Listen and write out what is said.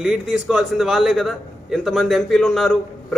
Lead తీసుకోవాల్సింది వాళ్ళే కదా. ఇంతమంది ఎంపీలు ఉన్నారు.